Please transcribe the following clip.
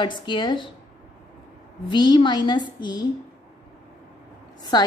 Square V minus E psi.